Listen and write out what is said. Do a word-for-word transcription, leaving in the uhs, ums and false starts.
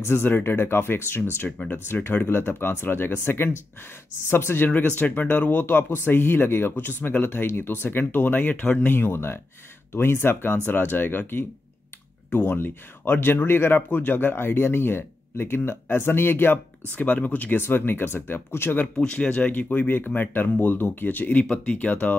Exaggerated है, काफ़ी extreme statement है, तो इसलिए थर्ड गलत आपका आंसर आ जाएगा। सेकंड सबसे जेनरिक स्टेटमेंट है और वो तो आपको सही ही लगेगा, कुछ उसमें गलत है ही नहीं, तो सेकंड तो होना ही है, थर्ड नहीं होना है, तो वहीं से आपका आंसर आ जाएगा कि टू ओनली। और जनरली अगर आपको अगर आइडिया नहीं है, लेकिन ऐसा नहीं है कि आप इसके बारे में कुछ गेस वर्क नहीं कर सकते, आप कुछ अगर पूछ लिया जाए कि कोई भी एक मैं टर्म बोल दूं कि अच्छा इरीपत्ति क्या था।